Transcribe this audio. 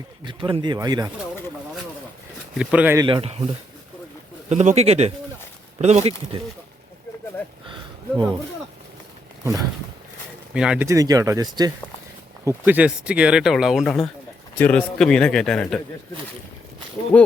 Gripper എന്ത് വായില്ല, gripper കയ്യിലില്ല കേട്ടോ. അതുകൊണ്ട് ഇതൊന്ന് പൊക്കിക്കേറ്റ്, ഇവിടുന്ന് പൊക്കിക്കേറ്റ്. ഓ ഉണ്ടോ, മീൻ അടിച്ച് നിൽക്കുക കേട്ടോ. Just hook just കയറിയിട്ടേ ഉള്ളൂ. അതുകൊണ്ടാണ് ഇച്ചിരി റിസ്ക് മീനെ കയറ്റാനായിട്ട്. ഓ.